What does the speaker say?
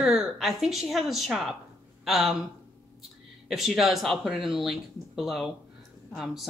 I think she has a shop. If she does, I'll put it in the link below.